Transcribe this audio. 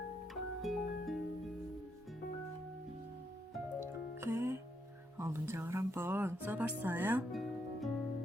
이렇게 문장을 한번 써봤어요.